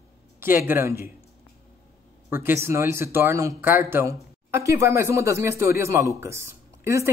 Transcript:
que é grande, porque senão ele se torna um cartão. Aqui vai mais uma das minhas teorias malucas. Existem